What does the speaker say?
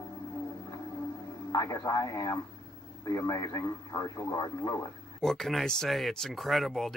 I guess I am the amazing Herschell Gordon Lewis. What can I say? It's incredible.